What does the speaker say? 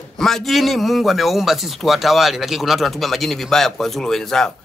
Majini Mungu amewaumba sisi tuwatawale, lakini kuna watu wanatumia majini vibaya kuwazuru wenzao.